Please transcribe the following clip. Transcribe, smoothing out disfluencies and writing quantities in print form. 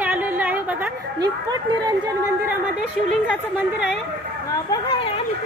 आलेलो आहे बघा निप्पट निरंजन मंदिरामध्ये शिवलिंगाचं मंदिर आहे. बघा हे आम्ही.